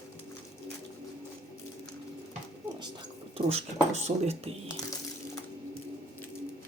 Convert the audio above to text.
Ось так, трошки посолити її.